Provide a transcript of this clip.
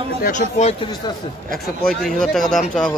135 আছে। 135,000 টাকা দাম চাওয়া।